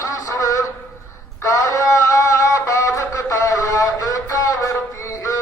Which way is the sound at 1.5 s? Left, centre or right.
Left.